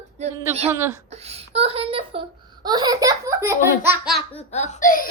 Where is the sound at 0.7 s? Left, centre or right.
Centre.